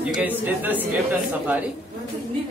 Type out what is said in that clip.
You guys did the script on Safari?